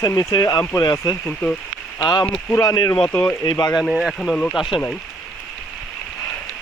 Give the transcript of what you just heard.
নিচে আম পড়ে আছে, কিন্তু আম কুড়ানির মতো এই বাগানে এখনো লোক আসে নাই।